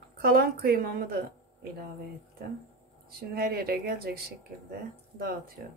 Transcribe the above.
Kalan kıymamı da ilave ettim. Şimdi her yere gelecek şekilde dağıtıyorum.